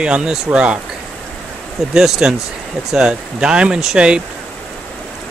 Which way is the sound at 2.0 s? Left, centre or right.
Centre.